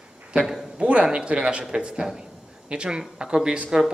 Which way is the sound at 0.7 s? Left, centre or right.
Right.